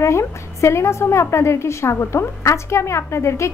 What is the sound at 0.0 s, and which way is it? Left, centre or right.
A woman's voice, left.